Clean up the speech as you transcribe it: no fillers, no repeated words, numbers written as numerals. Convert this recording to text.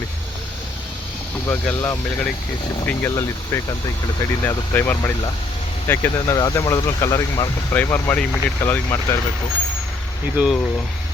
ಇವಾಗೆಲ್ಲ ಮೇಲ್ಗಡೆ ಶಿಫ್ಟಿಂಗ್ ಎಲ್ಲ ಲಿಫ್ಟ್ ಬೇಕಂತ ಈ ಕಡೆ ಸೈಡಿಂದ ಯಾವುದು ಪ್ರೈಮರ್ ಮಾಡಿಲ್ಲ. ಯಾಕೆಂದರೆ ನಾವು ಯಾವುದೇ ಮಾಡಿದ್ರು ಕಲರಿಂಗ್ ಮಾಡ್ಕೊಂಡು, ಪ್ರೈಮರ್ ಮಾಡಿ ಇಮಿಡಿಯೇಟ್ ಕಲರಿಂಗ್ ಮಾಡ್ತಾ ಇರಬೇಕು. ಇದು.